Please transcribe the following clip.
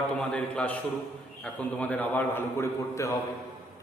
তোমাদের ক্লাস শুরু, এখন তোমাদের আবার ভালো করে পড়তে হবে।